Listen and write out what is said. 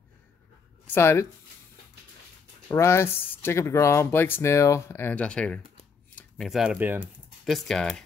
Excited. Rice, Jacob deGrom, Blake Snell, and Josh Hader. I mean, if that had been this guy,